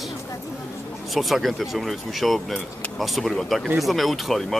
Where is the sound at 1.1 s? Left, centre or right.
Centre.